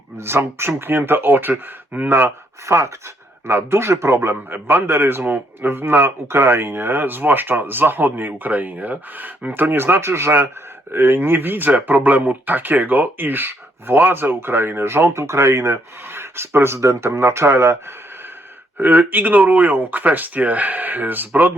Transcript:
Przymknięte oczy na fakt, na duży problem banderyzmu na Ukrainie, zwłaszcza zachodniej Ukrainie. To nie znaczy, że nie widzę problemu takiego, iż władze Ukrainy, rząd Ukrainy z prezydentem na czele ignorują kwestię zbrodni.